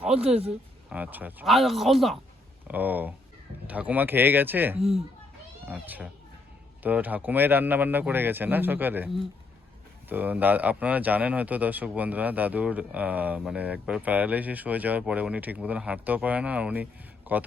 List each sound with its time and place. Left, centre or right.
0.0 s speech: centre
4.8 s speech: right
5.6 s speech: centre